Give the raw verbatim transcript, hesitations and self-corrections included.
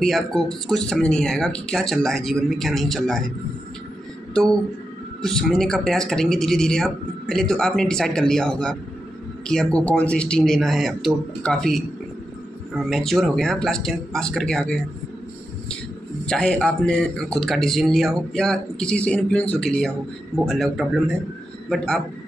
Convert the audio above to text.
आपको कुछ समझ नहीं आएगा कि क्या चल रहा है जीवन में, क्या नहीं चल रहा है। तो कुछ समझने का प्रयास करेंगे धीरे धीरे। आप पहले तो आपने डिसाइड कर लिया होगा कि आपको कौन सी स्ट्रीम लेना है। अब तो काफ़ी मैच्योर हो गए हैं आप, class tenth pass करके आ गए हैं। चाहे आपने खुद का डिसीजन लिया हो या किसी से इन्फ्लुएंस होकर लिया हो, वो अलग प्रॉब्लम है, बट आप।